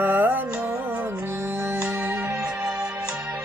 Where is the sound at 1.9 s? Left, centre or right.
Right.